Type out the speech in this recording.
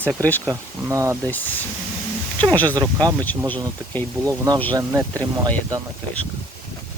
Ця кришка, вона десь, чи може з роками, чи може воно таке і було, вона вже не тримає, дана кришка.